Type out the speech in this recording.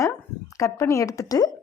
Cut பண்ணி எடுத்துட்டு.